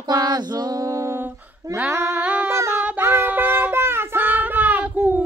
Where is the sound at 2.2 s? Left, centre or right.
Right.